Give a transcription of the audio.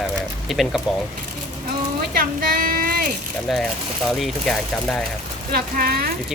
ครับที่เป็นกระป๋อง โอ้ยจำได้ จำได้ครับ story ทุกอย่างจำได้ครับ เหรอคะ อยู่ที่